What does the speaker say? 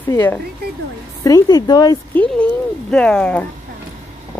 Fia? 32. 32? Que linda!